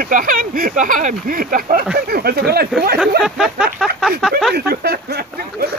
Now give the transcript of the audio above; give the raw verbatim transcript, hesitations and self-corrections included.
Tahan, tahan, tahan. Masuk kolam, cepat, cepat. Cepat.